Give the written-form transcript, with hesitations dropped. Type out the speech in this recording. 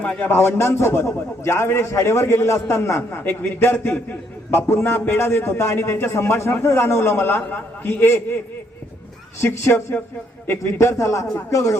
माझ्या भावंडांसोबत ज्या वेळेस शाळेवर गेलेला असताना एक विद्यार्थी बापूंना पेढा देत होता आणि त्यांच्या संभाषणात जाणवलं मला की एक शिक्षक एक विद्यार्थ्याला इतकं घडवू.